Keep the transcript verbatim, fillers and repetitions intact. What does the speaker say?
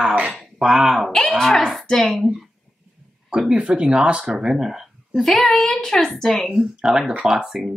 Wow. Wow. Interesting. Could be a freaking Oscar winner. Very interesting. I like the foxing.